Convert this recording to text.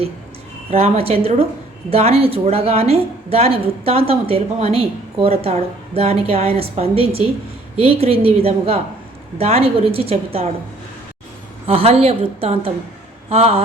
రామచంద్రుడు దానిని చూడగానే దాని వృత్తాంతము తెలుపమని కోరతాడు. దానికి ఆయన స్పందించి ఈ క్రింది విధముగా దాని గురించి చెబుతాడు. అహల్య వృత్తాంతము. ఆ.